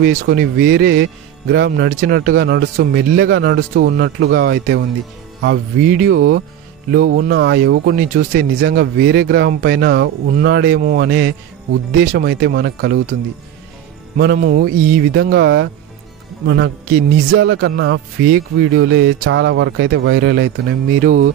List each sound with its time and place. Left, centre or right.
0.0 s speech: right
14.1 s speech: right